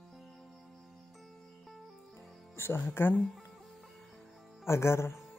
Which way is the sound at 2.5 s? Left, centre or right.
Left.